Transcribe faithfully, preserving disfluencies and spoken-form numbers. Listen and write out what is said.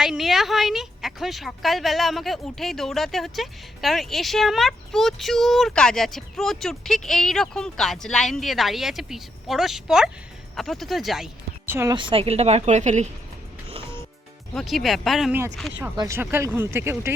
তাই নেওয়া হয়নি। এখন সকালবেলা আমাকে উঠেই দৌড়াতে হচ্ছে, কারণ এসে আমার প্রচুর কাজ আছে, প্রচুর। ঠিক এই রকম কাজ লাইন দিয়ে দাঁড়িয়ে আছে পরস্পর। আপাতত যাই, চলো সাইকেলটা বার করে ফেলি। কি ব্যাপার, আমি আজকে সকাল সকাল ঘুম থেকে উঠে।